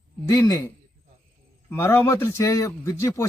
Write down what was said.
దీన్ని మరమ్మతులు బ్రిడ్జి.